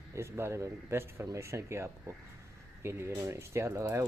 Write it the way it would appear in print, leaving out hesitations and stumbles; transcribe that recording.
इस बारे में बेस्ट फॉर्मेशन की आपको के लिए इन्होंने इश्तेहार लगाया।